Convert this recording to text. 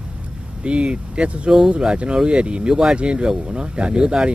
ဒီ testosterone ဆိုတာကျွန်တော်တို့ရဲ့ဒီမျိုးပွားခြင်းအတွက်ပေါ့နော်ဒါမျိုးသားတွေ။